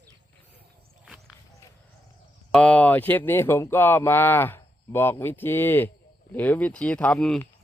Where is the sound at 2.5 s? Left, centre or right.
Centre.